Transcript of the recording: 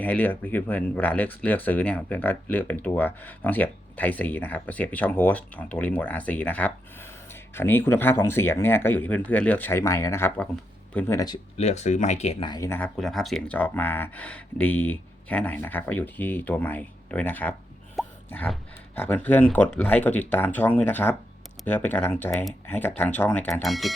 ให้เลือกที่เพื่อนๆเวลาเลือกซื้อเนี่ยเพื่อนก็เลือกเป็นตัวช่องเสียบ Type C นะครับเสียบไปช่อง host ของตัวรีโมท RC นะครับ คราวนี้คุณภาพของเสียงเนี่ยก็อยู่ที่เพื่อนๆเลือกใช้ไมค์แล้วนะครับ ว่าเพื่อนๆจะเลือกซื้อไมค์เกรดไหนนะครับ คุณภาพเสียงจะออกมาดีแค่ไหนนะครับ ก็อยู่ที่ตัวไมค์ด้วยนะครับ ฝากเพื่อนๆกดไลค์กดติดตามช่องด้วยนะครับ เพื่อเป็นกำลังใจให้กับทางช่องในการทำคลิป